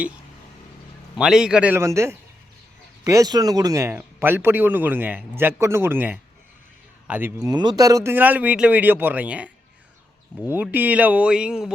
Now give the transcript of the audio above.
மளிகை கடையில் வந்து பேஸ்ட் ஒன்று கொடுங்க, பல்பொடி ஒன்று கொடுங்க, ஜக் ஒன்று கொடுங்க. அது இப்போ 365 நாள் வீட்டில் வீடியோ போடுறீங்க. ஊட்டியில் போய்.